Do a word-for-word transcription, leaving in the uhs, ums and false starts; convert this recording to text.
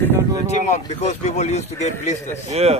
The teamwork because people used to get blisters. Yeah.